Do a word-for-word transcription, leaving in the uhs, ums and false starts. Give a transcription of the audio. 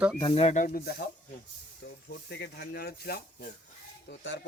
ধান ঝাড়াটা একটু দেখাও। তো ভোর থেকে ধান ঝাড়াচ্ছিলাম, তো তারপর।